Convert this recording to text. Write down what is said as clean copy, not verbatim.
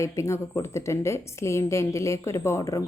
Piping ഒക്കെ കൊടുത്തിട്ടുണ്ട്. സ്ലീവിന്റെ എൻഡിലേക്ക് ഒരു ബോർഡറും.